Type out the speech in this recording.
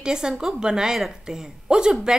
को बनाए रखते हैं। और जो।